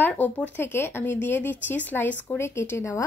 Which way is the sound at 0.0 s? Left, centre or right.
Left.